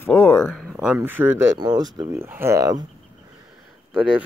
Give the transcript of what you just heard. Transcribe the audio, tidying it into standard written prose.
Before. I'm sure that most of you have. But if